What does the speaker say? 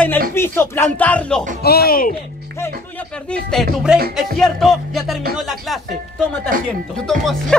En el piso, plantarlo. Oh. Así que, hey, tú ya perdiste, tu break es cierto, ya terminó la clase. Tómate asiento. Yo tomo asiento.